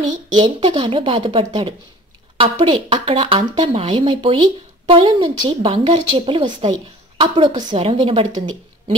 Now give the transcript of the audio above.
ఎంతగానో బాధపడతాడు. అప్పుడే అక్కడ అంతా మాయమైపోయి పొలం నుంచి బంగారు చేపలు వస్తాయి. అప్పుడు ఒక స్వరం వినబడుతుంది.